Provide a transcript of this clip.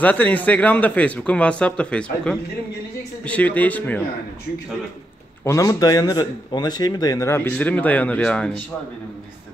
Zaten Instagram'da Facebook'un, WhatsApp'ta Facebook'un. Hayır, bildirim gelecekse direkt Bir şey değişmiyor. kapatırım yani. Çünkü Tabii. benim Ona mı dayanır, ona şey mi dayanır ha, bildirim mi dayanır yani? 5000 kişi var benim listede.